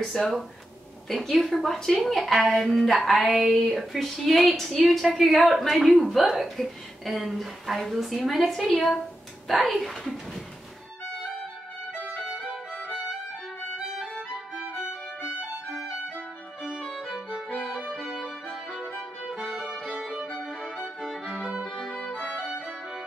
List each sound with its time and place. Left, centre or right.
0.0 s a woman's voice: centre
14.3 s violin: centre
17.9 s music: centre
19.5 s music: centre
21.9 s violin: left